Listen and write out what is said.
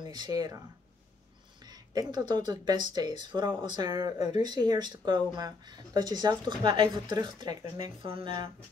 Communiceren. Ik denk dat dat het beste is. Vooral als er ruzie heerst te komen. Dat je zelf toch wel even terugtrekt en denkt van...